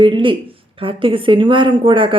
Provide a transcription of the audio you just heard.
వెళ్ళి కార్తీక శనివారం కూడా.